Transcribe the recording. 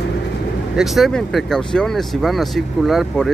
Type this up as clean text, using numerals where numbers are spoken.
Extremen precauciones si van a circular por